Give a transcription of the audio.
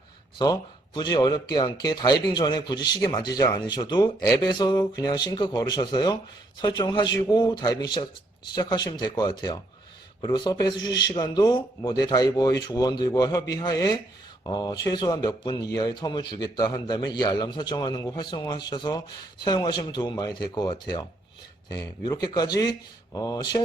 그래서 굳이 어렵게 않게 다이빙 전에 굳이 시계 만지지 않으셔도 앱에서 그냥 싱크 걸으셔서요. 설정하시고 다이빙 시작하시면 될 것 같아요. 그리고 surface 휴식 시간도 뭐 내 다이버의 조원들과 협의하에 최소한 몇 분 이하의 텀을 주겠다 한다면 이 알람 설정하는 거 활성화하셔서 사용하시면 도움 많이 될 것 같아요. 네, 이렇게까지.